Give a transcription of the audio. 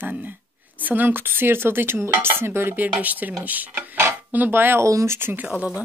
Anne. Sanırım kutusu yırtıldığı için bu ikisini böyle birleştirmiş. Bunu bayağı olmuş çünkü alalı.